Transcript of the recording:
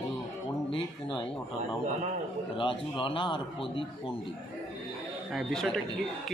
পণ্ডিত নয়, ওটার নামটা রাজু রানা আর প্রদীপ পণ্ডিত। হ্যাঁ, বিষয়টা কি?